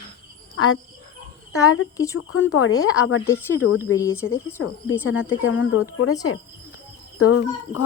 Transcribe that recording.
আর তার কিছুক্ষণ পরে আবার দেখছি রোদ বেরিয়েছে, দেখেছো বিছানাতে কেমন রোদ পড়েছে। তো।